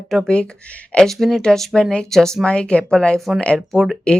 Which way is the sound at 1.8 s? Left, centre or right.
Left.